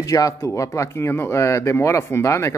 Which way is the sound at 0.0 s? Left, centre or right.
Left.